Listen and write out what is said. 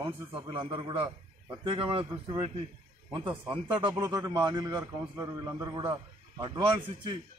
Council సభ్యులందరూ కూడా ప్రత్యేకమైన దృష్టి పెట్టి కొంత సొంత డబ్బులతోటి మా అనిల్ గారు కౌన్సిలర్ వీళ్ళందరూ కూడా అడ్వాన్స్ ఇచ్చి.